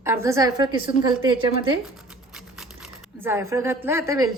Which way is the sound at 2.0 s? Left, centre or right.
Centre.